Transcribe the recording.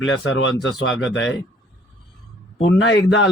आपल्या सर्वांचं स्वागत आहे. पुन्हा एकदा.